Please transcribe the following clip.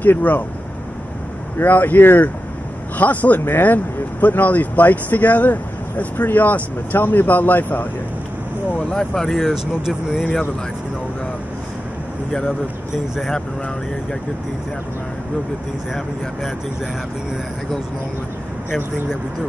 Skid Row. You're out here hustling, man. You're putting all these bikes together. That's pretty awesome. But tell me about life out here. Well, life out here is no different than any other life. You know, you got other things that happen around here. You got good things that happen around here, real good things that happen. You got bad things that happen, and that goes along with everything that we do.